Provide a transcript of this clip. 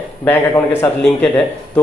Bank account के साथ linked है। तो।